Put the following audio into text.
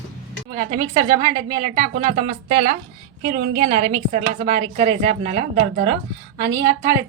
बघा, आता मिक्सरच्या भांड्यात मी याला टाकून आता मस्त त्याला फिरवून घेणार आहे. मिक्सरला असं बारीक करायचं आहे आपल्याला दरदर आणि ह्या थाळीत.